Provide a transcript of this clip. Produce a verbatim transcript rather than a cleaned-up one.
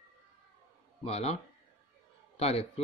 Voilà. Tarif.